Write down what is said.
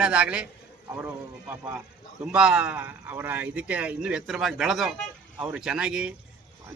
ಒಳ್ಳೆಯದಾಗಲಿ. ಅವರು ಪಾಪ ತುಂಬ ಅವರ ಇದಕ್ಕೆ ಇನ್ನೂ ಎತ್ತರವಾಗಿ ಬೆಳೆದು ಅವರು ಚೆನ್ನಾಗಿ.